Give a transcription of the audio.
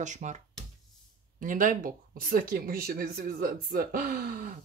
Кошмар. Не дай бог с таким мужчиной связаться.